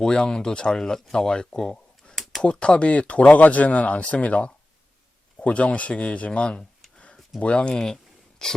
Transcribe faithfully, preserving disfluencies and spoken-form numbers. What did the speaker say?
모양도 잘 나와 있고 포탑이 돌아가지는 않습니다. 고정식이지만 모양이.